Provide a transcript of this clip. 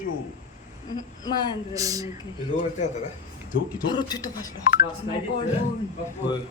मांजराला नाही काय. हे दोघं ते होता का? किती किती? अरे तिथं बसला. होय.